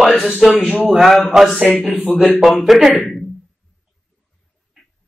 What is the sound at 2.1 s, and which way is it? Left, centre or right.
Speech, left.